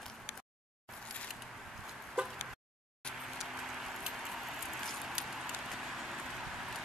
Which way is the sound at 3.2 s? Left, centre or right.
Centre.